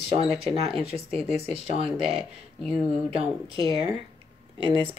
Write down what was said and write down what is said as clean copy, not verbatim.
Showing that you're not interested. This is showing that you don't care. And this